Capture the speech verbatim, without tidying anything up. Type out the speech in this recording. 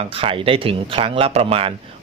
งไข่ได้ถึงครั้งละประมาณ